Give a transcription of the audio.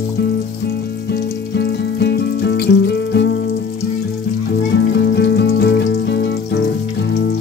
(no speech)